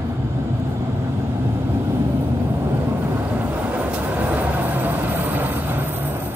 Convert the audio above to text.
(no speech)